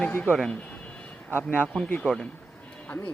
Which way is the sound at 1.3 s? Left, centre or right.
Left.